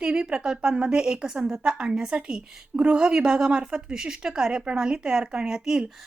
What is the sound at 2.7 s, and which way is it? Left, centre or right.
A woman's voice, right.